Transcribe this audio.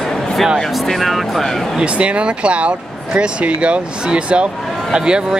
I feel like I'm standing on a cloud. You're standing on a cloud. Chris, here you go. You see yourself. Have you ever